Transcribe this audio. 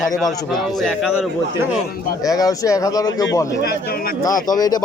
1250 বলতেছে। 1000 বলতে। 1100 1000ও কেউ বলে না, তবে এটা।